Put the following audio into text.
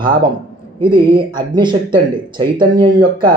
భావం. ఇది అగ్నిశక్తి అండి. చైతన్యం యొక్క.